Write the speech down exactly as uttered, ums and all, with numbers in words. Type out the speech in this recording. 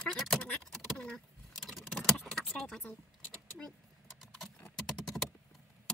Pry it out like that, and then I'll just push the top screw points in. Right.